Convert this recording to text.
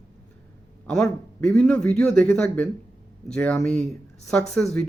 আমার বিভিন্ন ভিডিও দেখে থাকবেন যে আমি সাকসেস ভিডিও।